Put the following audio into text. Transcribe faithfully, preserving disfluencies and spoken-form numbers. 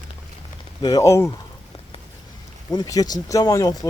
네, 어우, 오늘 비가 진짜 많이 왔어.